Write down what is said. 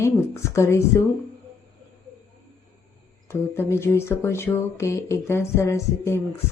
Mix કરીશું. તો તમે જોઈ શકો છો કે એકદમ સરસ રીતે મિક્સ.